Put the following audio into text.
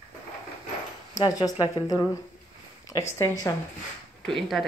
That's just like a little extension to enter the